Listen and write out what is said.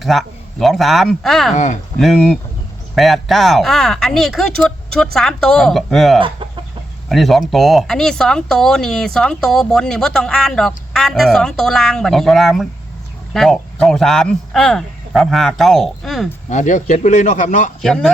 23 เออ 189 อันนี้คือชุดสามตัว เออ อันนี้สองตัว อันนี้สองตัวนี่สองตัวบนนี่บ่ต้องอ่านดอก อ่านแต่สองตัวล่างบัดนี้ สองตัวล่างมัน นั่น 993 เออ กับ 59 อืม เดี๋ยวเขียนไปเลยเนาะครับเนาะ เขียนเลย